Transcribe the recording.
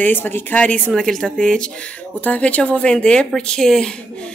Paguei caríssimo naquele tapete. O tapete eu vou vender porque...